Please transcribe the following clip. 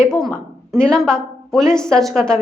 ડેપોમાં Nilambag police search કરતા.